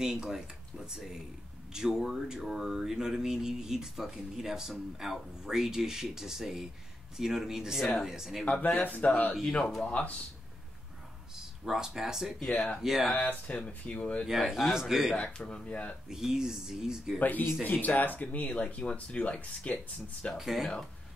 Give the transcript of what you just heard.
Think like, let's say George, or you know what I mean? He'd have some outrageous shit to say, you know what I mean, to some of this, and it would I've asked, definitely be you know Ross? Ross Pasick? Yeah. Yeah. I asked him if he would. but I Yeah, he's good. haven't heard back from him yet. He's good. We But he keeps used to hang out. asking me, like, he wants to do, like, skits and stuff, you know?